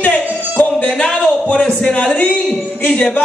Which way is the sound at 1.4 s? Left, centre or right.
Centre.